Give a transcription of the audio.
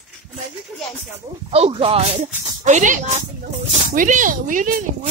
Imagine if we get in trouble. Oh God. We didn't. Laughing the whole time. We didn't.